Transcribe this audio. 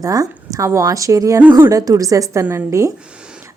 ఆ వాష్ ఏరియాను కూడా తుడిసేస్తానండి.